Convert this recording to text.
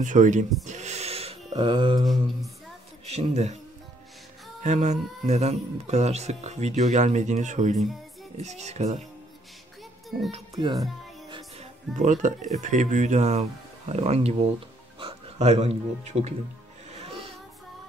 Söyleyeyim. Şimdi hemen neden bu kadar sık video gelmediğini söyleyeyim. Eskisi kadar. O çok güzel. Bu arada epey büyüdü ha. Hayvan gibi oldu. Hayvan gibi oldu. Çok iyi.